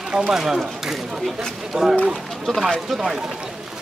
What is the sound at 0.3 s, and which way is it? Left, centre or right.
Speech, centre.